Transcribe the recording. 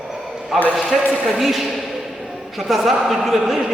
Але ще цікавіше, що та заповідь "люби ближнього"